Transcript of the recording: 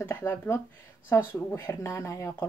3-daa bilood saasuu ugu xirnaanayaa.